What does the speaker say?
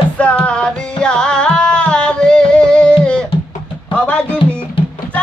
সারিয়া রে অবাগিনী।